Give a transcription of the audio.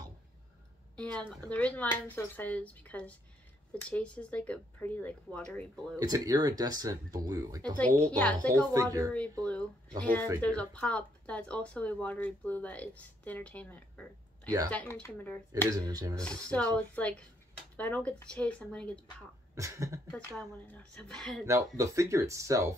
And the reason why I'm so excited is because the chase is like a pretty like watery blue. It's an iridescent blue. Like the whole it's like a watery blue. The whole figure. There's a pop that's also a watery blue that is the Entertainment Earth. Yeah. Is that Entertainment Earth? It is Entertainment Earth. So it's like, if I don't get the chase, I'm gonna get the pop. That's why I want to know so bad. Now, the figure itself